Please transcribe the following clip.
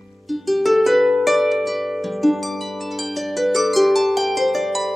(no speech)